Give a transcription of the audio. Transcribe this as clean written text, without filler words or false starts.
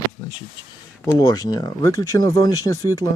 Значить, положення. Виключено зовнішнє світло.